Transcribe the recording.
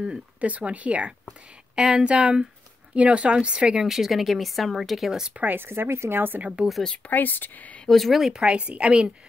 This one here. And, you know, so I'm figuring she's going to give me some ridiculous price because everything else in her booth was priced. It was really pricey. I mean,